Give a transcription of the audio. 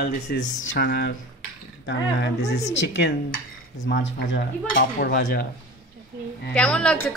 This is chana and this is chicken, this is মাছ ভাজা, পাঁপড় ভাজা। কেমন লাগছে?